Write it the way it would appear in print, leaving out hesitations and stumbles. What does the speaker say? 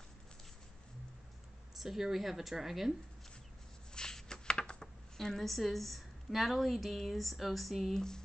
So here we have a dragon. And this is Natalie D's OC.